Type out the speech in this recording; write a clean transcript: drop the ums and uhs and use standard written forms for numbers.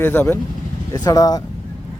পেয়ে যাবেন। এছাড়া।